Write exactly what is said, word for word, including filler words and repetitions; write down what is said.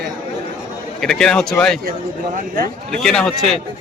এটা কেনা হচ্ছে ভাই, এটা কেনা হচ্ছে।